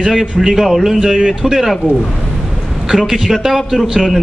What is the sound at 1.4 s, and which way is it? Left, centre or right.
Speech, centre.